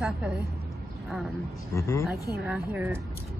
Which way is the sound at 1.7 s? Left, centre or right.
Centre.